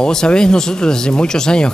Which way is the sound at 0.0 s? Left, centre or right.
Centre.